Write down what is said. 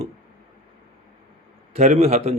తరిమి హతం.